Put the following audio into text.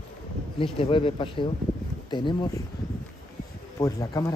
En este breve paseo tenemos pues la cámara.